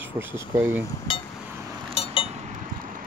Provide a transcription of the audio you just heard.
For subscribing.